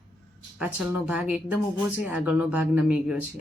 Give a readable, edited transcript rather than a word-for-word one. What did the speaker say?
પાછળનો ભાગ એકદમ ઊભો છે, આગળનો ભાગ નમી ગયો છે.